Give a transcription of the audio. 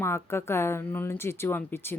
మా అక్క కర్నూలు నుంచి ఇచ్చి పంపించింది.